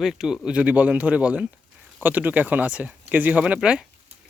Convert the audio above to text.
একটু যদি বলেন, ধরে বলেন কতটুকু এখন আছে? কেজি হবে না প্রায়?